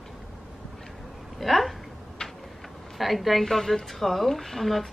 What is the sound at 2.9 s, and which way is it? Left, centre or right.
A woman's voice, centre.